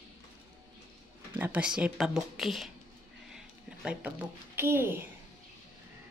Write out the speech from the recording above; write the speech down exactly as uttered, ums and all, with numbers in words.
Napa siya pabuki. Napay pabuki.